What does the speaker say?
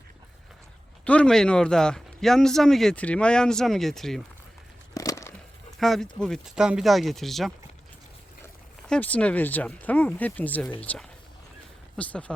Durmayın orada. Yanınıza mı getireyim, ayağınıza mı getireyim? Ha, bu bitti. Tamam, bir daha getireceğim. Hepsine vereceğim. Tamam mı? Hepinize vereceğim. Mustafa.